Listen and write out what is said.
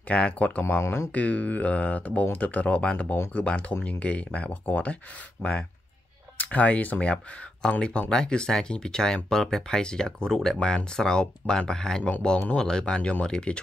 ការគាត់កំងហ្នឹងគឺត្បូងទើបតែរកបានដំបូងគឺបានធំជាងគេបាទរបស់គាត់ណាបាទ។ ហើយសម្រាប់អង្គនេះផងដែរគឺសាងចេញពីចែអំពិលព្រះភ័យសយគរុដែលបានស្រោបបានបង្ហាញបងបងនោះឥឡូវបានយកមករៀបជា។